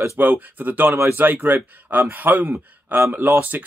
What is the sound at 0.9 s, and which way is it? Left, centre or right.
Speech, right.